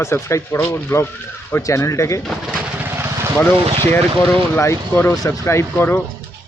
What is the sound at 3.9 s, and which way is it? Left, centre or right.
Speech, left.